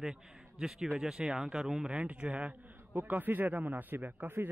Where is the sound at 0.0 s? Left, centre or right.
Centre.